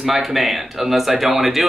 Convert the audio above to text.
My command, unless I don't want to do